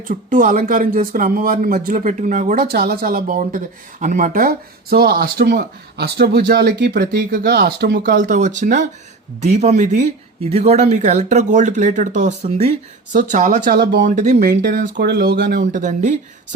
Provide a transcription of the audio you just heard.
చుట్టూ అలంకారం చేసుకుని అమ్మవారిని మధ్యలో పెట్టుకున్నా కూడా చాలా చాలా బాగుంటుంది అనమాట. సో అష్టభుజాలకి ప్రతీకగా అష్టముఖాలతో వచ్చిన దీపం ఇది. ఇది కూడా మీకు ఎలక్ట్రో గోల్డ్ ప్లేటెడ్తో వస్తుంది. సో చాలా చాలా బాగుంటుంది. మెయింటెనెన్స్ కూడా లోగానే ఉంటుందండి.